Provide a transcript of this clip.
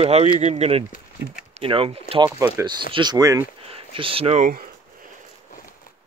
How are you gonna, you know, talk about this? It's just wind, just snow.